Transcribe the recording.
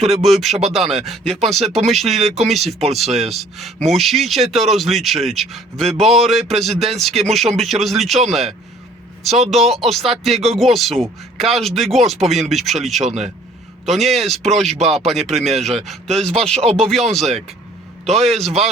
Które były przebadane. Niech pan sobie pomyśli, ile komisji w Polsce jest. Musicie to rozliczyć. Wybory prezydenckie muszą być rozliczone. Co do ostatniego głosu. Każdy głos powinien być przeliczony. To nie jest prośba, panie premierze. To jest wasz obowiązek. To jest wasz